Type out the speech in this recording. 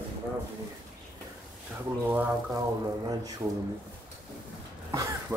Zimbabwe takunovakawo mamanshoni.